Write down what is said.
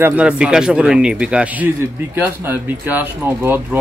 আপনারা বিকাশও করইন নি? বিকাশ? জি, জি, বিকাশ না, বিকাশ, নগদ,